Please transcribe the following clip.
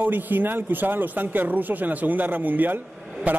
Original que usaban los tanques rusos en la Segunda Guerra Mundial para